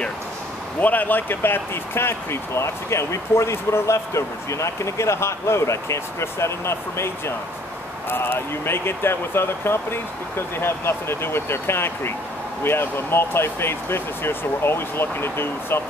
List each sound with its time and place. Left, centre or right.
0.7 s speech: left